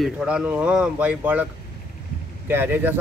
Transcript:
थोड़ा नु हाँ भाई बालक कह दे जैसा।